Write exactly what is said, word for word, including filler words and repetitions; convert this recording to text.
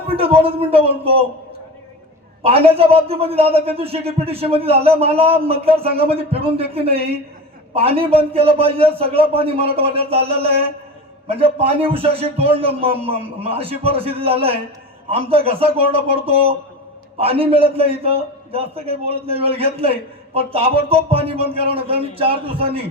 मिनिटं, दोनच मिनिटं बोलतो. पाण्याच्या बाबतीमध्ये दादा, त्या दिवशी डीपीडीसी मध्ये झालं, मला मतदारसंघामध्ये फिरून देते नाही. पाणी बंद केलं पाहिजे. सगळं पाणी मराठवाड्यात चाललेलं आहे. म्हणजे पाणी उशाशी तोंड म- म- म- अशी परिस्थिती झालं आहे. आमचा घसा कोरडा पडतो, पाणी मिळत नाही इथं. जास्त काही बोलत नाही, वेळ घेत नाही, पण ताबडतोब पाणी बंद करा, नाही तर चार दिवसांनी.